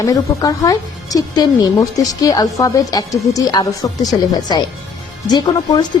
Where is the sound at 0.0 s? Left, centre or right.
Centre.